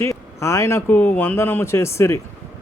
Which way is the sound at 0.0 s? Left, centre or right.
Left.